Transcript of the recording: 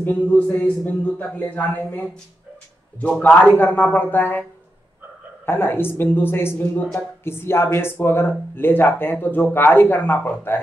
बिंदु से इस बिंदु तक ले जाने में जो कार्य करना पड़ता है, है ना, इस बिंदु से इस बिंदु तक किसी आवेश को अगर ले जाते हैं तो जो कार्य करना पड़ता है।